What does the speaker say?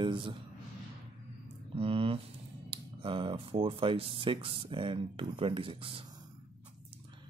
Is 4, 5, 6 and 226.